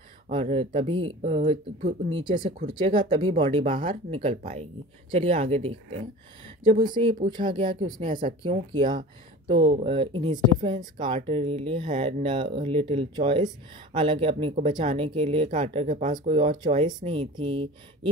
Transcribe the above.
और तभी नीचे से खुरचेगा तभी बॉडी बाहर निकल पाएगी। चलिए आगे देखते हैं। जब उससे ये पूछा गया कि उसने ऐसा क्यों किया, तो in his defence Carter really had little choice. हालांकि अपने को बचाने के लिए कार्टर के पास कोई और चॉइस नहीं थी।